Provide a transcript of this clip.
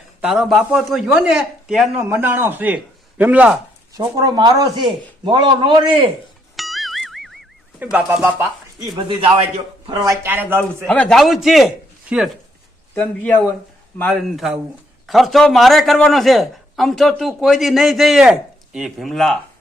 તારો બાપો તો જો ને ત્યારનો મનાણો છે. ભીમલા, છોકરો મારો છે, મોળો નો રે. બાપા બાપા, ઈ બધું જવા દ્યો, ફરવા ક્યારે જવું છે? હવે જાવું જ છે. શેઠ, તમે જી આવો ને, મારે નથી આવવું. ખર્ચો મારે કરવાનો છે, આમ તો તું કોઈ દી નહીં જઈએ. એ ભીમલા.